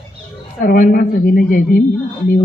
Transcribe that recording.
सर्वांना सविनय जय भीम. मी.